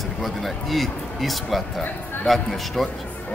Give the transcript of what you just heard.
Godina i isplata ratne